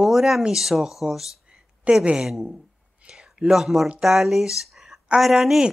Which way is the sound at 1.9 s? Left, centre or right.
Right.